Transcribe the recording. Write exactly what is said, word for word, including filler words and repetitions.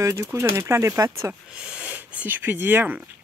Euh, du coup, j'en ai plein les pattes, si je puis dire.